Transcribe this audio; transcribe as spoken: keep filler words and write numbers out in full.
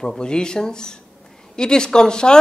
Propositions. It is concerned.